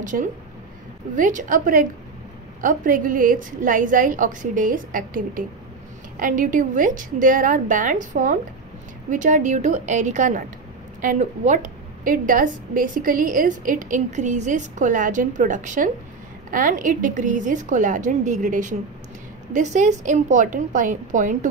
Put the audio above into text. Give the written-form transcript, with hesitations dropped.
Which upregulates lysyl oxidase activity, and due to which there are bands formed which are due to areca nut. And what it does basically is it increases collagen production and it decreases collagen degradation. This is important point to